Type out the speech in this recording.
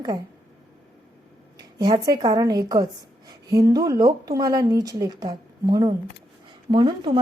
काय? ह्याचे कारण एकच, हिंदू लोक तुम्हाला नीच लेखतात म्हणून. म्हणून तुम्हाला.